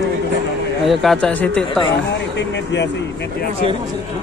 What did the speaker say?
Ayo kacak sithik tok. Tim mediasi, mediator.